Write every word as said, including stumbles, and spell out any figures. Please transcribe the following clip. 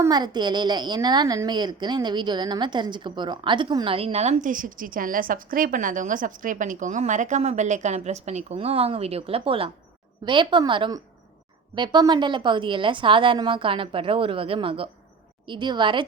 மரத்து இலையில என்னெல்லாம் நன்மை இருக்குன்னு இந்த வீடியோவில் நம்ம தெரிஞ்சுக்க போகிறோம். அதுக்கு முன்னாடி நலம் த்ரீ சிக்ஸ்டி சேனலை சப்ஸ்கிரைப் பண்ணாதவங்க சப்ஸ்கிரைப் பண்ணிக்கோங்க. மறக்காமல் பெல் ஐக்கானை ப்ரெஸ் பண்ணிக்கோங்க. வாங்க வீடியோக்குள்ளே போகலாம். வேப்ப மரம் வெப்பமண்டல பகுதிகளில் சாதாரணமாக காணப்படுற ஒரு வகை மரம். இது வர.